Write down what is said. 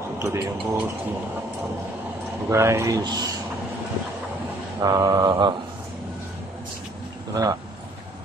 Ito din yung boss. So guys, ito na nga.